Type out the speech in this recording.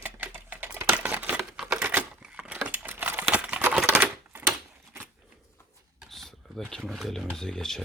Sıradaki modelimize geçelim.